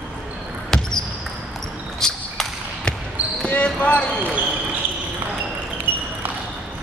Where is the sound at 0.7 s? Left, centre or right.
Centre.